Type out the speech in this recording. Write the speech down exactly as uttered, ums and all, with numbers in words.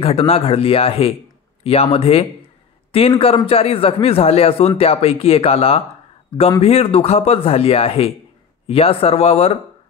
घटना घडली आहे. यामध्ये तीन कर्मचारी जखमी झाले असून त्यापैकी एकाला गंभीर दुखापत झाली आहे. या सर्वावर.